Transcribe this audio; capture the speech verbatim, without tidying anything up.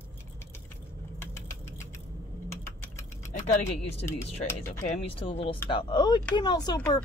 I gotta get used to these trays, okay? I'm used to the little spout. Oh, it came out so perfect.